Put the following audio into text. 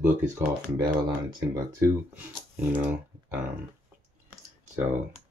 Book is called From Babylon to Timbuktu, you know. So.